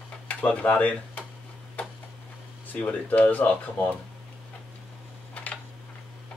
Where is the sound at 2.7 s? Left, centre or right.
Left.